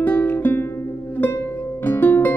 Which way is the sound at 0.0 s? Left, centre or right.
Left.